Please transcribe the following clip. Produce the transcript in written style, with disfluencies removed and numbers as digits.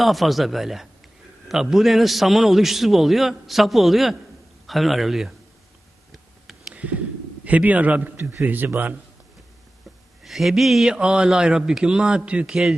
Daha fazla böyle. Tabi bu deniz saman oluyor, şu oluyor, sapı oluyor, hayvan ayrılıyor. Febi Rabbikü tükezziban. Febi alay rabbiküma.